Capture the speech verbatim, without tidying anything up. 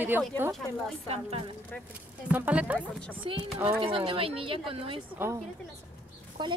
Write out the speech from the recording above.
Video. ¿Son paletas? Sí, no, es que son de vainilla con nuez. Oh. ¿Cuál?